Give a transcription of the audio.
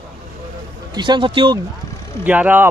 किसान साथियों, 11